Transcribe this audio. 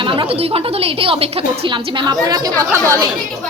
আমরা তো 2 ঘন্টা ধরে এটাই অপেক্ষা করছিলাম যে ম্যাম আপনারা কেউ কথা বলেন।